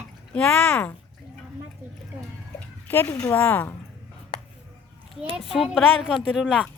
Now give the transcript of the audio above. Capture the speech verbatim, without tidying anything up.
ஏன்? கேட்டுக்கிட்டு வா. சூப்பராக இருக்கும் திருவிழா.